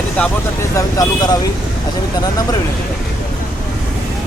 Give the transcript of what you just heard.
त्यांनी ताबडतोब टेस्ट धावणी चालू करावी अशी मी त्यांना नम्र विनंती करतो.